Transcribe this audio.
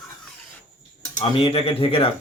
আমি এটাকে ঢেকে রাখবো।